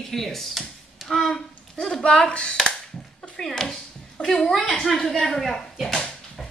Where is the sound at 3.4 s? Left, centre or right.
Centre.